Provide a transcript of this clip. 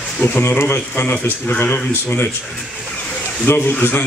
Uhonorować pana festiwalowym słoneczkiem. W dowód uznania.